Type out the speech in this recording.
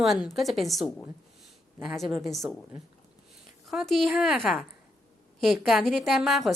วนก็จะเป็น0นะคะจำนวนเป็น0ข้อที่ 5 ค่ะ เหตุการณ์ที่ได้แต้มมากกว่า